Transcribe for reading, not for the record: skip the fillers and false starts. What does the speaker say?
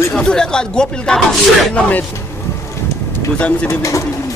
Tou de twa gwo pil kaka nou ye, bann lanmèd. Bon, sa misye te vle m te di.